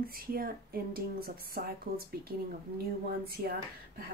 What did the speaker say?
Here, endings of cycles, beginning of new ones here, perhaps.